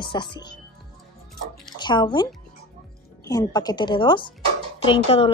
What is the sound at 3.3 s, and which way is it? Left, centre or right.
Speech, centre.